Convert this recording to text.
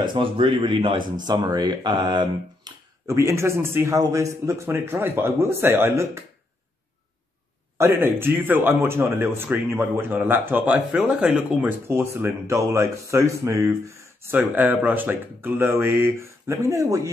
It smells really, really nice and summery. It'll be interesting to see how this looks when it dries, but I will say I don't know, do you feel, I'm watching on a little screen, you might be watching on a laptop, but I feel like I look almost porcelain doll, like so smooth, so airbrushed, like glowy. Let me know what you